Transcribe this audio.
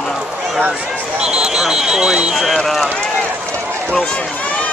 Our employees at Wilson.